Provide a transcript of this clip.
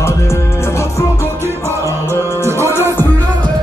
Y'a pas de flambeau qui part. Tu connais plus le.